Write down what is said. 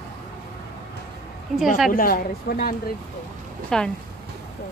Yung sinasabi ko. Bacularis, 100 po. Saan?